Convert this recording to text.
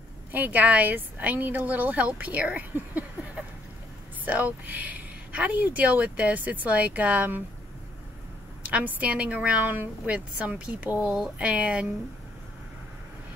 Hey guys, I need a little help here. So, how do you deal with this? It's like I'm standing around with some people and